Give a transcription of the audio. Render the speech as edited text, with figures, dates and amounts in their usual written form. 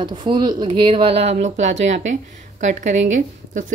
तो फुल घेर वाला हम लोग प्लाजो यहाँ पे कट करेंगे। तो